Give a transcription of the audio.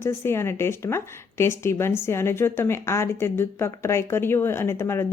જશે અને ટેસ્ટમાં ટેસ્ટી બનશે. અને જો તમે આ રીતે દૂધપાક ટ્રાય કર્યો હોય અને તમારા